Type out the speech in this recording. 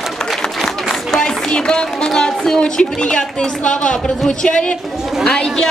Спасибо, молодцы, очень приятные слова прозвучали. А я